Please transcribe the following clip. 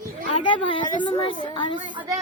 Arda abi hayatın numarası arası.